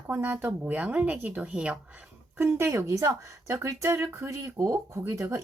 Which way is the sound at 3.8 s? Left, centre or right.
Right.